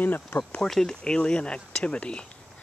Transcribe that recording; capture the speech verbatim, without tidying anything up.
Of purported alien activity.